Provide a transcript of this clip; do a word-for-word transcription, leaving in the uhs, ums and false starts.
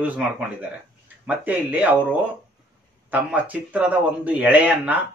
Use ಮಾಡ್ಕೊಂಡಿದ್ದಾರೆ. ಮತ್ತೆ ಇಲ್ಲಿ ಅವರು ತಮ್ಮ ಚಿತ್ರದ ಒಂದು ಎಳೆಯನ್ನ.